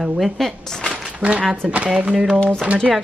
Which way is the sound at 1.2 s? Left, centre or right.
Right.